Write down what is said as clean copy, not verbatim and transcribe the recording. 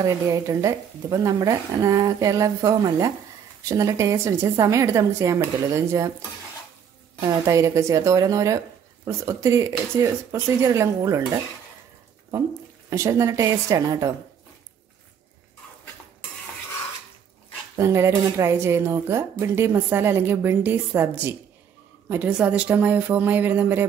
Ready ആയിട്ടുണ്ട്. ഇതിപ്പം നമ്മുടെ കേരള വിഭവമല്ല, പക്ഷെ നല്ല ടേസ്റ്റ് ഉണ്ട്. ഇച്ചിരി സമയം എടുത്ത് നമുക്ക് ചെയ്യാൻ പറ്റത്തുള്ളൂ. ഇതെന്ന് വെച്ചാൽ തൈരൊക്കെ ചേർത്ത് ഓരോന്നോരോ ഒത്തിരി ഇച്ചിരി പ്രൊസീജിയറെല്ലാം കൂടുതലുണ്ട്. അപ്പം പക്ഷേ നല്ല ടേസ്റ്റാണ് കേട്ടോ. നിങ്ങളെല്ലാവരും ഒന്ന് ട്രൈ ചെയ്ത് നോക്കുക. ഭിണ്ടി മസാല അല്ലെങ്കിൽ ഭിണ്ടി സബ്ജി. മറ്റൊരു സ്വാദിഷ്ടമായ വിഭവമായി വരുന്നവരെ.